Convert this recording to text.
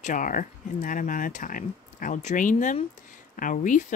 jar in that amount of time. I'll drain them, I'll refill.